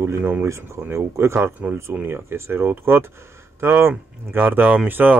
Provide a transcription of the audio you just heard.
ნომრის მქონე უკვე ქარხნული წუნი აქვს, ესე რომ ვთქვათ. და გარდა ამისა.